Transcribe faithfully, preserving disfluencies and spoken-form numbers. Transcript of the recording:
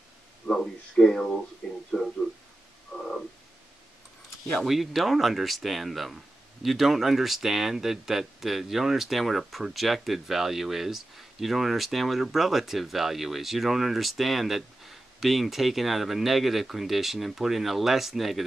value scales in terms of um, Yeah, well, you don't understand them. You don't understand that, that, that you don't understand what a projected value is. You don't understand what a relative value is. You don't understand that being taken out of a negative condition and put in a less negative.